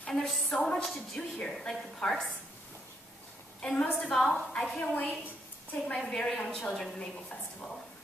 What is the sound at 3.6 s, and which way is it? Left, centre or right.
Speech, centre.